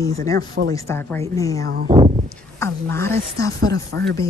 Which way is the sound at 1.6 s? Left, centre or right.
Right.